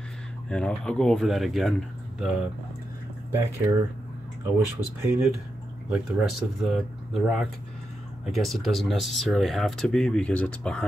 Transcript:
And I'll go over that again. The back here, I wish was painted like the rest of the rock. I guess it doesn't necessarily have to be because it's behind.